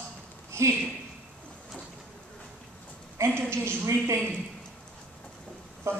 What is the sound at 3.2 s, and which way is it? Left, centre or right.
A woman's voice, right.